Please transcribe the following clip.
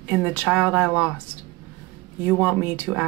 In The Child I Lost, you want me to